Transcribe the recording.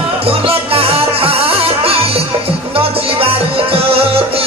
ଢୁଲକା ଛାତି ନ ଯିବାରୁ।